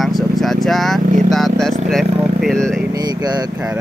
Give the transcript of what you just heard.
Langsung saja kita test drive mobil ini ke garasi.